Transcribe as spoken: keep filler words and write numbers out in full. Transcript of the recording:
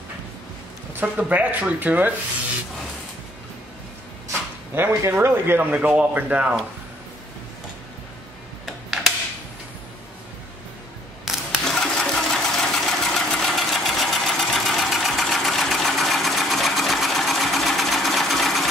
Let's hook the battery to it. Then we can really get them to go up and down.